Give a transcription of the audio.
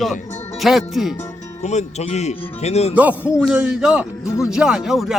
개띠. 그러면 저기 걔는 너 홍영이가 누군지 아냐? 우리.